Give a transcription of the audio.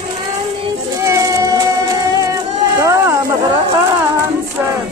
Tameɣra-nsen.